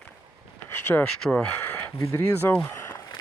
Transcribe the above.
Ще що відрізав.